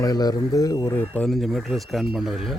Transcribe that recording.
இருந்து ஒரு 15 metre scan பண்ணதில்.